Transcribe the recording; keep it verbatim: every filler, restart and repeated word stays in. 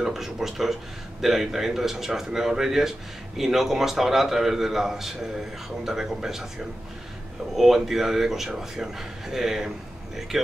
Los presupuestos del Ayuntamiento de San Sebastián de los Reyes y no como hasta ahora a través de las eh, juntas de compensación o entidades de conservación. Eh, ¿Qué